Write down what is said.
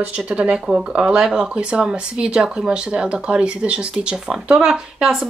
Doći ćete do nekog levela koji se vama sviđa, koji možete da koristite što se tiče fontova. Ja sam